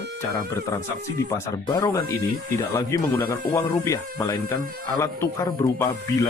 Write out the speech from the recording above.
Cara bertransaksi di pasar Barongan ini tidak lagi menggunakan uang rupiah, melainkan alat tukar berupa